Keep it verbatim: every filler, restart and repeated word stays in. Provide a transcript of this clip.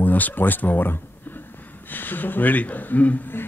Moders brystvorter. Really? Mm.